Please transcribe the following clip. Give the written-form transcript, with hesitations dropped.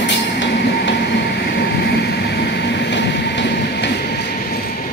(no speech)